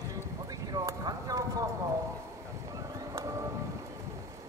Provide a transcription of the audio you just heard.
帯広三条高校。